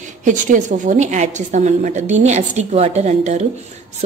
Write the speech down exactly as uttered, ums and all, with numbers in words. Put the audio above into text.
H two S O ఫోర్ని add చేస్తామన్నమాట. దీన్ని acidic water అంటారు. సో.